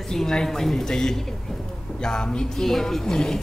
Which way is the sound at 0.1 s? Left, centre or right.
Centre.